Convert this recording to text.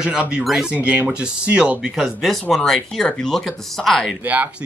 Of the racing game, which is sealed because this one right here, if you look at the side, they actually